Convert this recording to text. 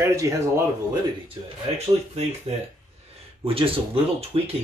Strategy has a lot of validity to it. I actually think that with just a little tweaking,